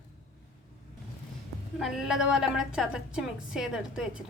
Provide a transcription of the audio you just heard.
നല്ലതുപോലെ നമ്മൾ ചതച്ച് മിക്സ് ചെയ്തെടുത്ത് വെച്ചിട്ടുണ്ട്.